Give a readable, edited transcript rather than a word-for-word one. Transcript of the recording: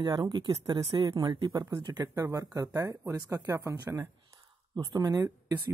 जा रहा हूँ कि किस तरह से एक multipurpose detector work करता है और इसका क्या फंक्शन है। दोस्तों, मैंने इस